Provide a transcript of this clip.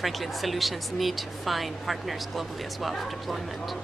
Franklin Solutions need to find partners globally as well for deployment.